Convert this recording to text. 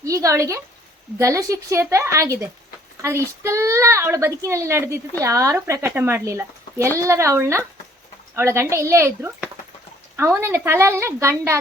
ಈಗ ಅವಳಿಗೆ ಗಲ್ಲು ಶಿಕ್ಷೆ ಆಗಿದೆ. ಆದರೆ ಇಷ್ಟೆಲ್ಲ ಅವಳ ಬದುಕಿನಲ್ಲಿ ನಡೆದಿದ್ದು ಯಾರೂ ಪ್ರಕಟ ಮಾಡಲಿಲ್ಲ. ಎಲ್ಲರೂ ಅವಳನ್ನ, ಅವಳ ಗಂಡ ಇಲ್ಲೇ ಇದ್ರು, ಅವನನ್ನೇ ತಲೆಯಲ್ಲೇ ಗಂಡ.